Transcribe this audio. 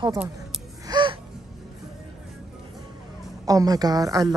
Hold on. Oh my God, I love.